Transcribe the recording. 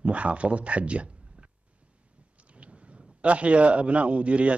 محافظة حجة. أحيا أبناء مديرية.